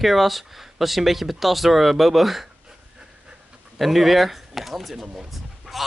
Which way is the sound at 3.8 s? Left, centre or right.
Centre.